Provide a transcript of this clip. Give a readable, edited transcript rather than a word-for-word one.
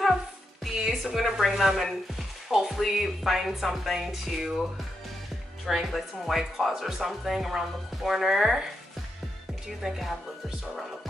Have these, so I'm gonna bring them and hopefully find something to drink, like some White Claws or something around the corner. I do think I have a liquor store around the corner.